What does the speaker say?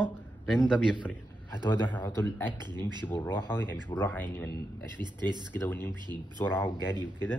لأن ده بيفرق. حتى برضه إحنا على طول الأكل نمشي بالراحة، يعني مش بالراحة يعني ما نبقاش فيه stress كده ونمشي بسرعة وجري وكده.